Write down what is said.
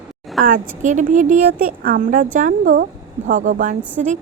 আজকের ভিডিওতে আমরা জানব ভগবান শ্রী।